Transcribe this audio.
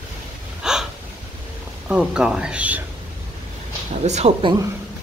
Oh gosh, I was hoping.